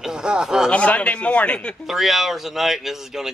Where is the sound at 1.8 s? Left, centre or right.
Centre.